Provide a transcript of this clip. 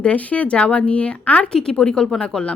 দেশে যাওয়া নিয়ে আর কি কি পরিকল্পনা করলাম।